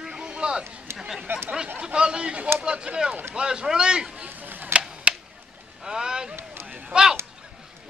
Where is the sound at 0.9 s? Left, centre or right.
Centre.